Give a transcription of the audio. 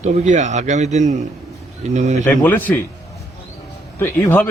তবে কি আগামী দিন এটাই বলেছি। তো এইভাবে।